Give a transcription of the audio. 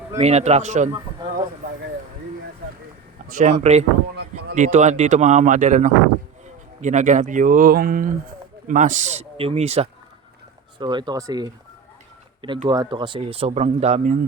Main attraction. Siyempre, dito at dito mga mother, ano, ginaganap yung mass, yung misa. So ito kasi pinagawa to kasi sobrang dami ng